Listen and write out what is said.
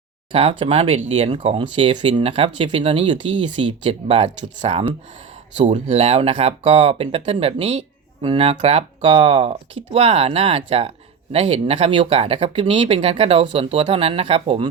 ครับจะมาอัปเดตเหรียญของเชฟินนะครับเชฟินตอนนี้อยู่ที่ 47 บาทจุด30 แล้วนะครับ ก็เป็น pattern แบบนี้นะครับ ก็คิดว่าน่าจะได้เห็นนะครับมีโอกาสนะครับ คลิปนี้เป็นการคาดเดาส่วนตัวเท่านั้นนะครับผม